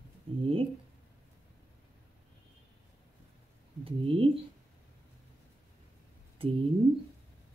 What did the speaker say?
1 2 3।